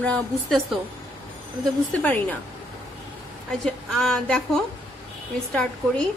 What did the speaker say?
বুঝতেছো? আমি তো বুঝতে পারি না। আচ্ছা দেখো, আমি স্টার্ট করি।